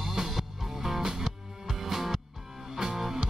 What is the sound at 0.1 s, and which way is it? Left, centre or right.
Music, centre.